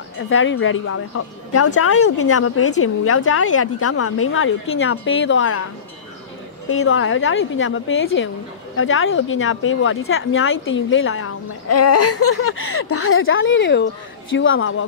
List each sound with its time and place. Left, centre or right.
0.3 s speech: left
6.7 s speech: left